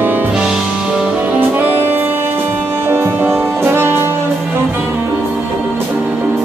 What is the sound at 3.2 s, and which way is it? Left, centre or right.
Brass instrument, right.